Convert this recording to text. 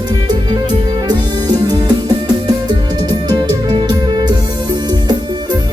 (no speech)